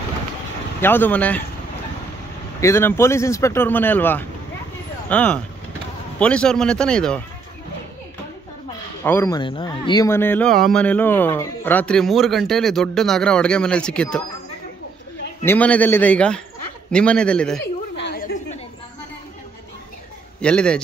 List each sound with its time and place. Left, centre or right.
0.7 s speech: centre
2.6 s speech: centre
9.0 s speech: centre
15.4 s speech: centre
17.9 s a sound: left
20.3 s speech: centre